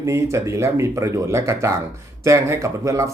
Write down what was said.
นี้จะดีและมีประโยชน์และกระจ่าง แจ้งให้กับเพื่อนๆรับ